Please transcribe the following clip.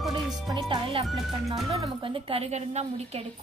கூட யூஸ் பண்ணி தலையில் அப்ளை பண்ணாலும் நமக்கு வந்து கருகருன்னு தான் முடி கிடைக்கும்.